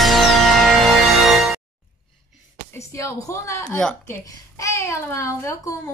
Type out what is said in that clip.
Is die al begonnen? Ja. Oké. Hey allemaal, welkom.